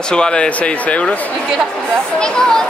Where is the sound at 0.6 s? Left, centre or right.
Left.